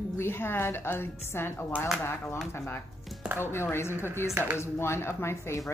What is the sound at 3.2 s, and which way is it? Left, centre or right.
Speech, right.